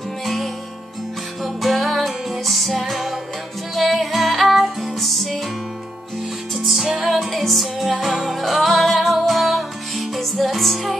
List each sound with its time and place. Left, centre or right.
0.2 s music: centre
6.5 s music: centre
8.1 s music: centre
8.4 s music: centre